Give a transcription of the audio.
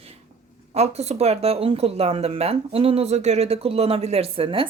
6 su bardağı un kullandım ben. Ununuza göre de kullanabilirsiniz.